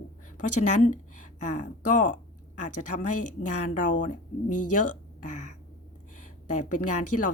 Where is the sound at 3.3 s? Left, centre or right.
Left.